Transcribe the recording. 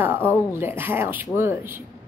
How old that house was.